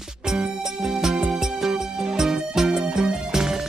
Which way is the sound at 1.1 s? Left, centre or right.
Right.